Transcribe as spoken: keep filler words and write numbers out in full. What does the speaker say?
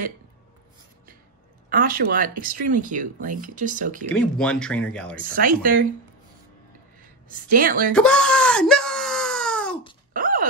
Oshawott, extremely cute. Like, just so cute. Give me one trainer gallery card. Scyther. Stantler. Come on! No! Oh.